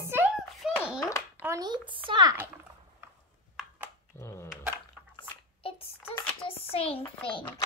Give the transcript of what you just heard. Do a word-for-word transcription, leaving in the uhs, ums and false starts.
Same thing on each side. Hmm. It's just the same thing.